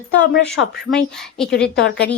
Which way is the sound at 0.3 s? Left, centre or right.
Left.